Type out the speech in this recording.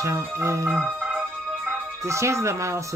And the chances I might also